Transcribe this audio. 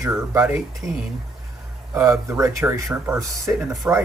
About 18 of the red cherry shrimp are sitting in the fry.